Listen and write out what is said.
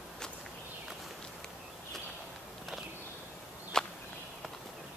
(no speech)